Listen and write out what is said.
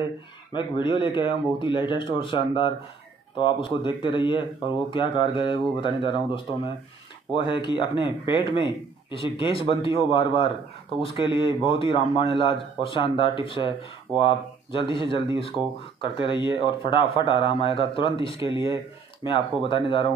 मैं एक वीडियो लेके आया हूँ बहुत ही लेटेस्ट और शानदार, तो आप उसको देखते रहिए। और वो क्या कारगर है वो बताने जा रहा हूँ दोस्तों मैं। वो है कि अपने पेट में जैसे गैस बनती हो बार बार, तो उसके लिए बहुत ही रामबाण इलाज और शानदार टिप्स है। वो आप जल्दी से जल्दी उसको करते रहिए और फटाफट आराम आएगा तुरंत। इसके लिए मैं आपको बताने जा रहा हूँ।